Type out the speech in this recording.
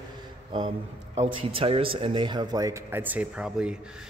LT tires, and they have like, I'd say probably